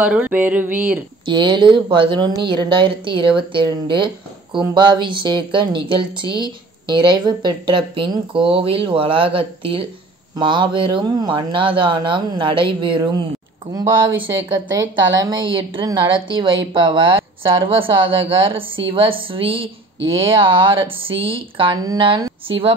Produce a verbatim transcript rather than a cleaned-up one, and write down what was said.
பெறுவீர். ஏழு பதினொன்று இரண்டாயிரத்தி இருபத்தி ரெண்டு கும்பாபிஷேக நிகழ்ச்சி நிறைவு பெற்ற பின் கோவில் வளாகத்தில் மாபெரும் அன்னதானம் நடைபெறும். கும்பாபிஷேகத்தை தலைமையேற்று நடத்தி வைப்பவர் சர்வசாதகர் Sivasri A R C Kannan Siva.